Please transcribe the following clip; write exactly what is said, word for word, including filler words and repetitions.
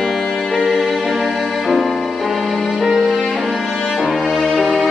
(no speech)